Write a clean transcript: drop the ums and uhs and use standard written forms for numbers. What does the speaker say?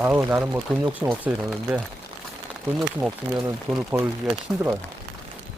아우, 나는 뭐 돈 욕심 없어 이러는데 돈 욕심 없으면은 돈을 벌기가 힘들어요.